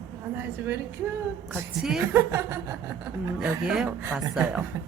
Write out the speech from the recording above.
Anna is very cute. 같이 여기에 왔어요.